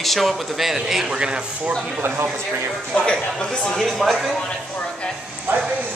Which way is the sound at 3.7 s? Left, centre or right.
Centre.